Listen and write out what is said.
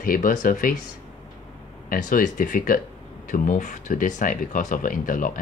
Table surface, and so it's difficult to move to this side because of an interlock.